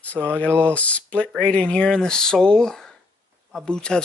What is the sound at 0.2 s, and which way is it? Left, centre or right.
Speech, right.